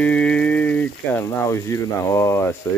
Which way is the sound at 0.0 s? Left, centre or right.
Centre.